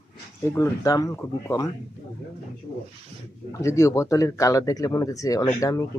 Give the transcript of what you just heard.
এগুলোর দাম খুবই কম, যদিও বোতলের কালার দেখলে মনে হচ্ছে অনেক দামি।